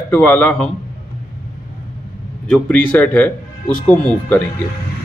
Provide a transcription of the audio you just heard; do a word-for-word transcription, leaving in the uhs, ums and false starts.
वाला हम जो प्रीसेट है उसको मूव करेंगे।